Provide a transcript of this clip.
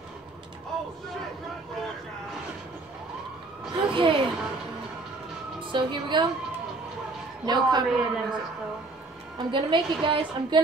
Okay. So here we go. No copyrighted music. I'm gonna make it, guys. I'm gonna.